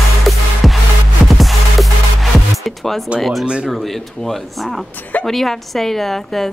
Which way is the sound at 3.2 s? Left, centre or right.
Centre.